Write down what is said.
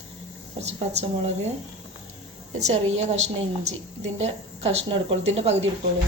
കുറച്ച് പച്ചമുളക്, ചെറിയ കഷ്ണം ഇഞ്ചി, ഇതിന്റെ കഷ്ണം എടുക്കുള്ളൂ, ഇതിന്റെ പകുതി എടുക്കുള്ളൂ.